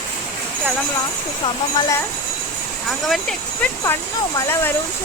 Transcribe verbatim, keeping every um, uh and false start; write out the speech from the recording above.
கிளம்பலாம். ஸோ செம்ம மழை. நாங்கள் வந்துட்டு எக்ஸ்பெக்ட் பண்ணோம் மழை வரும்னு.